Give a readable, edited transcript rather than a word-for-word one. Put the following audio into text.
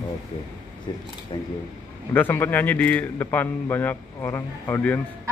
Oke, sip, thank you. Udah sempat nyanyi di depan banyak orang, audiens?